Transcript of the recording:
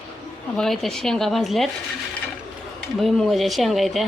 बघा, इथं शेंगा भाजल्यात, भुईमुगाच्या शेंगा इथ्या.